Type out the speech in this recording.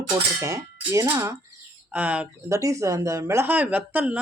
போட்டிருக்கேன். ஏன்னா that is அந்த மிளகாய் வத்தல்லாம்.